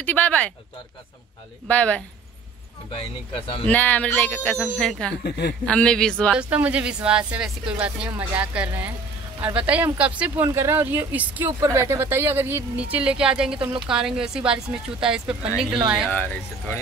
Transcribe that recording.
Bye bye. अब कसम खा ले। Bye bye. बहनी कसम। नहीं, हमारे लड़का कसम नहीं खा, हमें विश्वास। दोस्तों मुझे विश्वास है, वैसी कोई बात नहीं, हम मजाक कर रहे हैं। और बताइए हम कब से फोन कर रहे हैं और ये इसके ऊपर बैठे, बताइए अगर ये नीचे लेके आ जाएंगे तो हम लोग कहाँ रहेंगे? वैसी बारिश में चूता है, इस पे पन्नी डलवाए हैं। यार, ऐसे थोड़ी।